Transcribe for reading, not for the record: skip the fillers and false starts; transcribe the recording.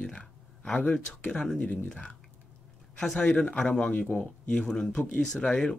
악을 척결하는 일입니다. 하사엘은 아람 왕이고 예후는 북이스라엘